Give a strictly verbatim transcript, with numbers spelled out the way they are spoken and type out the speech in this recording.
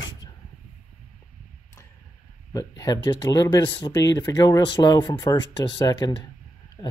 But have just a little bit of speed. If you go real slow from first to second,